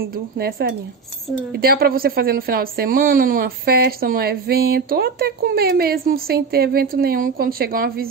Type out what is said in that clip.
Né, Sarinha? Sim. Ideal pra você fazer no final de semana, numa festa, num evento, ou até comer mesmo sem ter evento nenhum quando chegar uma visita.